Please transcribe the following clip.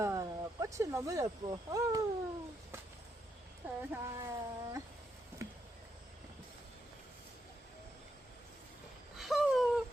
꽃이 너무 예뻐. 세상에.